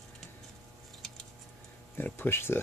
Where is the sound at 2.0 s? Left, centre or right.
Left.